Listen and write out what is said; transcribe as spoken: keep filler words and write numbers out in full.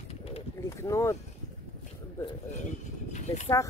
לקנות בסחר.